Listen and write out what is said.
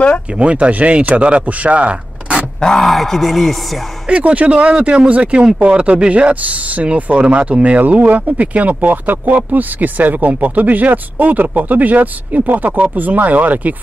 Que muita gente adora puxar. Ai, que delícia! E continuando, temos aqui um porta-objetos no formato meia-lua, um pequeno porta-copos que serve como porta-objetos, outro porta-objetos e um porta-copos maior aqui que